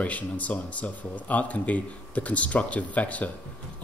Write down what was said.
And so on and so forth. Art can be the constructive vector.